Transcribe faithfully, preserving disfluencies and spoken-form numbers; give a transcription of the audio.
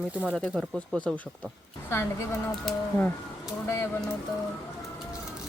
आम्ही तुम्हाला ते घरपोच पोचवू शकतो. सांडगे बनवतो, कुरडया बनवतो.